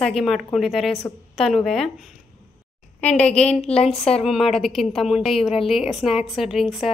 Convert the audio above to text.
ಆಗಿ ಮಾಡ್ಕೊಂಡಿದ್ದಾರೆ ಸುತ್ತನೂ. And again lunch serve ಮಾಡೋದಕ್ಕಿಂತ ಮುಂಚೆ ಇವರಲ್ಲಿ ಸ್ನ್ಯಾಕ್ಸ್, ಡ್ರಿಂಕ್ಸ್.